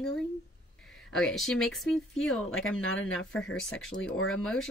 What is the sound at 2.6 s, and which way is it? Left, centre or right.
Speech, left.